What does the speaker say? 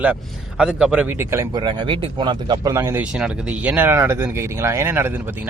அதுக்கப்புறம் வீட்டுக்கு கிளம்பி போயிடுறாங்க. வீட்டுக்கு போனதுக்கு அப்புறம் தாங்க இந்த விஷயம் நடக்குது. என்ன நடக்குதுன்னு கேட்குறீங்களா? என்ன நடக்குதுன்னு பார்த்தீங்கன்னா,